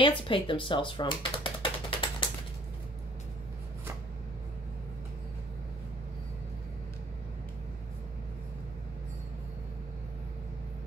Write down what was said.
Emancipate themselves from.